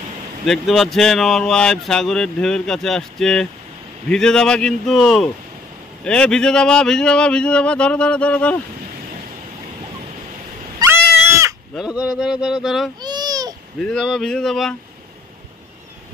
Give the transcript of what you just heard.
দেখতে পাচ্ছেন আমার ওয়াইফ সাগরের ঢেউয়ের কাছে আসছে। ভিজে যাবা কিন্তু, এ ভিজে যাবা, ভিজে যাবা, ভিজে যাবা, ধরো ধরো ধরো ধরো ধরো ধরো ধরো ধরো ধরো, ভিজে যাবা, ভিজে যাবা।